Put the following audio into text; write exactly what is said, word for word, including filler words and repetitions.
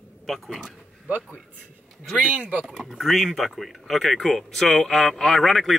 Buckwheat. Buckwheat. Green buckwheat. Green buckwheat. Okay, cool. So, um, ironically,